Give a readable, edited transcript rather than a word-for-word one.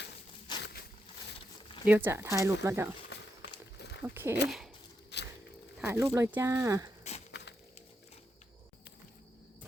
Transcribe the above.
เดี๋ยวจะถ่ายรูปแล้วเจ้า โอเค ถ่ายรูปเลยจ้า